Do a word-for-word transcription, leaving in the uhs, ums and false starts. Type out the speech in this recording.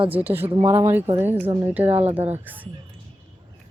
যেটা শুধু মারামারি করে, এজন্য এটা আলাদা রাখছি।